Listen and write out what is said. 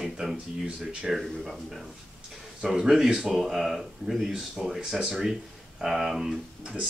Them to use their chair to move up and down. So it was really useful accessory. The